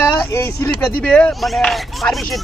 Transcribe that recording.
এই স্লিপটা দিবে, মানে পারমিশন।